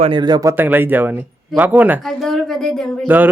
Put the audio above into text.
જો પતંગ લઈ જવાની, બાકુ ને. ખાલી 10 રૂપિયા દઈ દે. 10.